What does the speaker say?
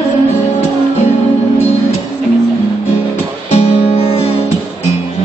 (no speech)